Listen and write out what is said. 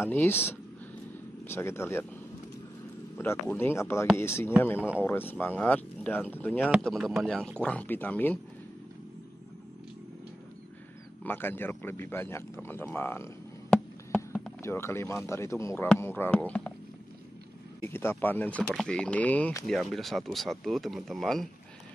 Manis, bisa kita lihat udah kuning, apalagi isinya memang orange banget. Dan tentunya teman-teman yang kurang vitamin, makan jeruk lebih banyak teman-teman. Jeruk Kalimantan itu murah-murah loh. Kita panen seperti ini, diambil satu-satu teman-teman.